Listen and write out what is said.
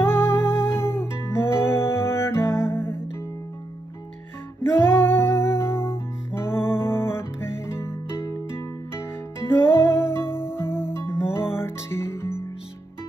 No more night, no more pain, no more tears.